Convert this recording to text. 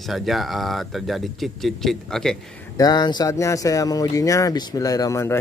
Saja terjadi cit cit cit. Oke, dan saatnya saya mengujinya. Bismillahirrahmanirrahim.